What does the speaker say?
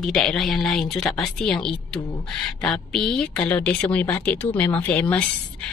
Di daerah yang lain. So tak pasti yang itu. Tapi kalau Desa Murni Batik tu memang famous.